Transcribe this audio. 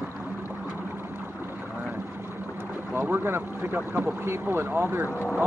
All right. Well, we're going to pick up a couple people and all their